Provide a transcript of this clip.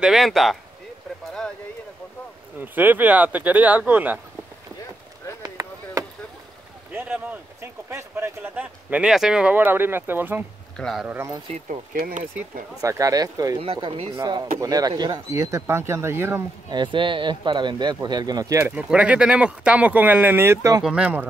De venta. Sí, preparada ya ahí en el bolsón. Sí, fíjate, ¿querías alguna? Bien, Bien, Ramón, 5 pesos para que la da. Vení, haceme un favor, abrime este bolsón. Claro, Ramoncito, ¿qué necesita? Sacar esto y una camisa, no, poner aquí. Y este pan que anda allí, Ramón. Ese es para vender por si alguien lo quiere. Por aquí estamos con el nenito. Lo comemos, Ramón.